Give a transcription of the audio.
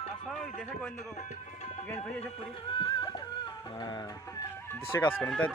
হ্যাঁ, দেশে কাজ করেন তাই?